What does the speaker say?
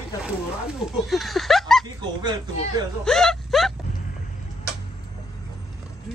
Tur anu. A ko vel tur vel zawk.